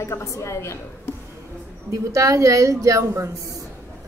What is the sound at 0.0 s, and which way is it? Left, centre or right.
A woman's voice, left.